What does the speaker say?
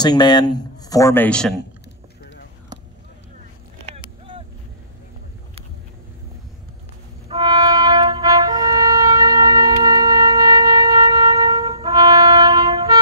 Man formation.